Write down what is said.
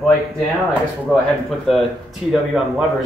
Bike down. I guess we'll go ahead and put the TWM levers.